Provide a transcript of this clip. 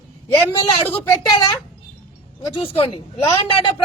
MLA అడుగు పెట్టాడా? ఇంకా చూసుకోండి. Law and order.